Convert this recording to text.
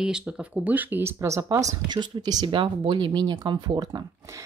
Есть что-то в кубышке, есть про запас, чувствуйте себя более-менее комфортно.